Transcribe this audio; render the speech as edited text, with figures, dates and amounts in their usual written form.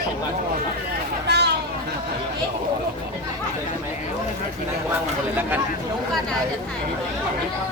ว่างมาหมดเลยแล้วกัน ก่อนนะเดี๋ยวถ่าย